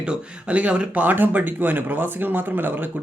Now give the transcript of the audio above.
അല്ലെങ്കിൽ അവർ പാഠം പഠിക്കുവാനോ, പ്രവാസികൾ മാത്രമല്ല അവരുടെ